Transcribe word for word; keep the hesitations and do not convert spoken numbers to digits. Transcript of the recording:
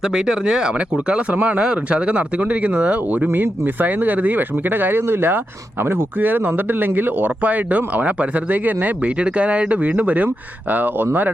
Bait എറിഞ്ഞ് അവനെ കൊടുക്കാനുള്ള ശ്രമമാണ് റിൻഷാദൊക്കെ നടത്തിക്കൊണ്ടിരിക്കുന്നത്. ഒരു മീൻ മിസ്സായെന്ന് കരുതി വിഷമിക്കേണ്ട കാര്യമൊന്നുമില്ല. അവന് ഹുക്ക് കയറി നൊന്നിട്ടില്ലെങ്കിൽ ഉറപ്പായിട്ടും അവൻ ആ പരിസരത്തേക്ക് തന്നെ ബെയ്റ്റ് എടുക്കാനായിട്ട് വീണ്ടും വരും. ആ, ഒന്നോ.